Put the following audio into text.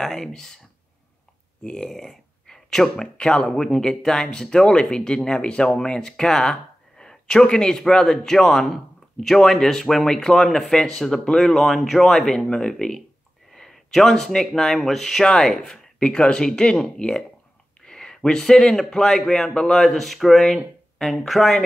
Dames. Yeah. Chook McCullough wouldn't get dames at all if he didn't have his old man's car. Chook and his brother John joined us when we climbed the fence of the Blue Line Drive-In movie. John's nickname was Shave because he didn't yet. We'd sit in the playground below the screen and crane